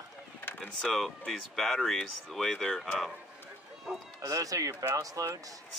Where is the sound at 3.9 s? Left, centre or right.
Centre.